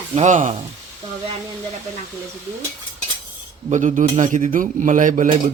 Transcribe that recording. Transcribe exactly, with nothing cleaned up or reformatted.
હા. તો હવે આની અંદર આપણે નાખી લઈશું દૂધ. બધું દૂધ નાખી દીધું, મલાઈ બલાઈ બધું.